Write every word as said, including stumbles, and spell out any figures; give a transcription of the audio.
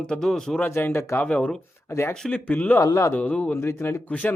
Suraj and ಕಾವ್ಯ ಅವರು. ಅದು actually pillow ಅಲ್ಲ, ಅದು ಅದು ಒಂದು ರೀತಿಯಲ್ಲಿ ಕುಶನ್.